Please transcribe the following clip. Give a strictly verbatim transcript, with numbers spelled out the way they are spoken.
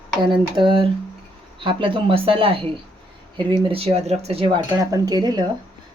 त्यानंतर हा आपला जो मसाला आहे, हिरवी मिरची अद्रकचं जे वाटण आपण केलेलं.